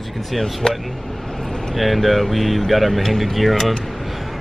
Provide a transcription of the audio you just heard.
As you can see, I'm sweating, and we got our Mejenga gear on.